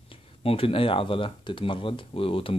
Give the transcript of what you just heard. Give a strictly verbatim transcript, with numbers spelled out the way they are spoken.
ممكن أي عضلة تتمرد. وتنبطش.